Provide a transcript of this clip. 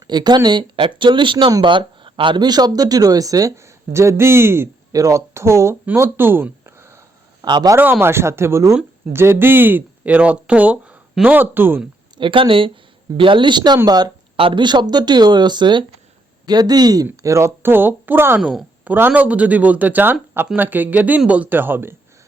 এখানে 41 নাম্বার আরবি শব্দটি রয়েছে জেদিদ, এর অর্থ নতুন। আবারও আমার সাথে বলুন, জেদিদ, এর অর্থ নতুন। এখানে 42 নাম্বার আরবি শব্দটি রয়েছে গেদিম, এর অর্থ পুরানো। পুরানো যদি বলতে চান আপনাকে গেদিম বলতে হবে।